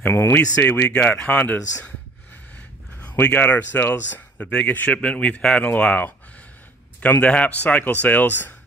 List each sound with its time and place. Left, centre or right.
0.0 s a man's voice: left
3.0 s a man's voice: centre